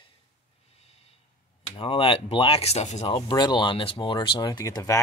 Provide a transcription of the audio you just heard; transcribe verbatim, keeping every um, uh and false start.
And all that black stuff is all brittle on this motor, so I have to get the vacuum.